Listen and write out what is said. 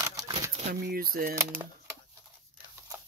I'm using